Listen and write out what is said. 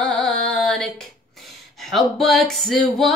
حبك سوى.